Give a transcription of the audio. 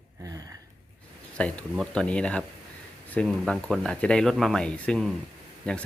ใส่ตูดมดตัวนี้นะครับ ซึ่งบางคนอาจจะได้รถมาใหม่ ซึ่งยัง